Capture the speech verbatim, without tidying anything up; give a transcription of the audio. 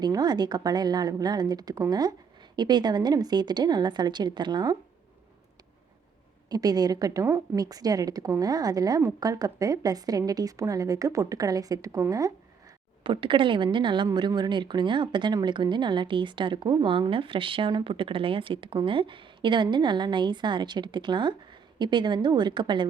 அதே கப்பால் எல்லா அளவுகளும் அளந்து எடுத்துக்கோங்க. இப்போ இதை வந்து நம்ம சேர்த்துட்டு நல்லா சலிச்சு எடுத்துடலாம். இப்போ இது இருக்கட்டும். மிக்ஸி ஜார் எடுத்துக்கோங்க. அதில் முக்கால் கப்பு ப்ளஸ் ரெண்டு டீஸ்பூன் அளவுக்கு பொட்டுக்கடலை சேர்த்துக்கோங்க. பொட்டுக்கடலை வந்து நல்லா முறுமுறுன்னு இருக்கணுங்க. அப்போ தான் நம்மளுக்கு வந்து நல்லா டேஸ்ட்டாக இருக்கும். வாங்கின ஃப்ரெஷ்ஷான பொட்டுக்கடலையாக சேர்த்துக்கோங்க. இதை வந்து நல்லா நைஸாக அரைச்சி எடுத்துக்கலாம். இப்போ இதை வந்து ஒரு கப் அளவு.